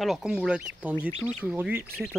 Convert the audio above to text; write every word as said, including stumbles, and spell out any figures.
Alors comme vous l'attendiez tous, aujourd'hui c'est